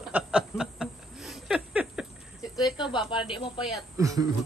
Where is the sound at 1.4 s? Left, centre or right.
Centre.